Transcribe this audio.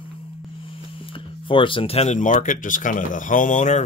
For its intended market, just kind of the homeowner.